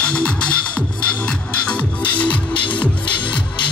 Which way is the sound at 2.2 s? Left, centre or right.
Left.